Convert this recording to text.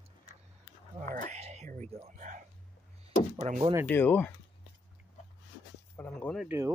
All right, here we go now. What I'm going to do.